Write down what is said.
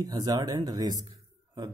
Hazard and risk.